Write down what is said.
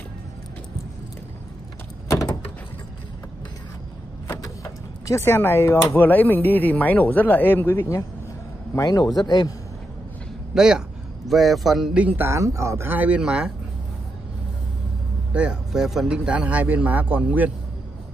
Chiếc xe này vừa nãy mình đi thì máy nổ rất là êm quý vị nhé. Máy nổ rất êm. Đây ạ, về phần đinh tán ở hai bên má. Đây ạ, về phần đinh tán hai bên má còn nguyên.